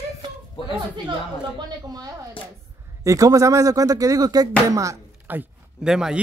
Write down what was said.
Pues eso pijama, lo pone como eso de las... ¿Y cómo se llama ese cuento que dijo que de maíz?